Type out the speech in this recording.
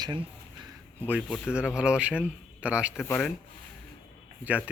বই পড়তে যারা ভালোবাসেন তারা আসতে পারেন। জাতীয়।